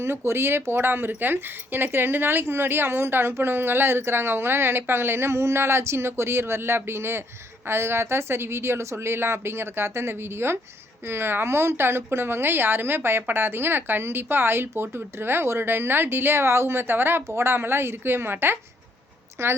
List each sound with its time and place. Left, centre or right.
0.0 s speech: right